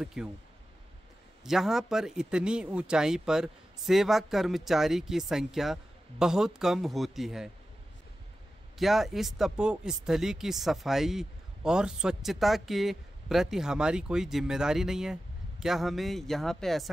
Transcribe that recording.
क्यों? यहाँ पर इतनी ऊंचाई पर सेवा कर्मचारी की संख्या बहुत कम होती है। क्या इस तपोस्थली की सफाई और स्वच्छता के प्रति हमारी कोई जिम्मेदारी नहीं है? क्या हमें यहाँ पे ऐसा